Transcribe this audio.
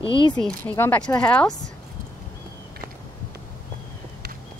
Easy. Are you going back to the house?